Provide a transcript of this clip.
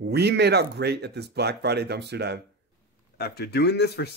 We made out great at this Black Friday dumpster dive. After doing this for